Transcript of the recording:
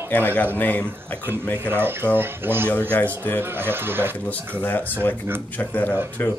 And I got a name. I couldn't make it out, though. One of the other guys did. I have to go back and listen to that so I can check that out, too.